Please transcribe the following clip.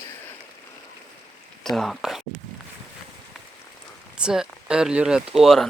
Так. Це Early Red Orange.